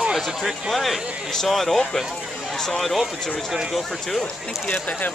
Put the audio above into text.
It's a trick play. He saw it open. He saw it open, so he's going to go for two. I think you have to have